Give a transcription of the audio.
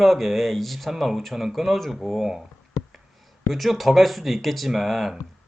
쿨하게 23만 5천원 끊어주고 이거 쭉 더 갈 수도 있겠지만.